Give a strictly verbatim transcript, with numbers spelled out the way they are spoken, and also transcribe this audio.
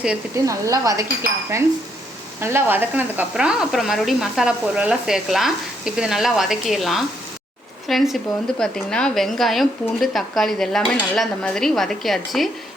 சேர்த்துட்டு நல்லா வதக்கிக்கலாம் ஃப்ரெண்ட்ஸ். நல்லா வதக்கினதுக்கப்புறம் அப்புறம் மறுபடியும் மசாலா பொருளெல்லாம் சேர்க்கலாம். இப்போ இதை நல்லா வதக்கிடலாம் ஃப்ரெண்ட்ஸ். இப்போ வந்து பார்த்திங்கன்னா வெங்காயம், பூண்டு, தக்காளி இது எல்லாமே நல்லா அந்த மாதிரி வதக்கியாச்சு.